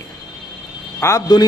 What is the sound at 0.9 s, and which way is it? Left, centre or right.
Speech, left.